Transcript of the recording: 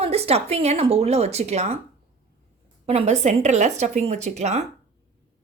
வந்து ஸ்டஃபிங்கை நம்ம உள்ளே வச்சுக்கலாம். இப்போ நம்ம சென்டரில் ஸ்டஃபிங் வச்சுக்கலாம்.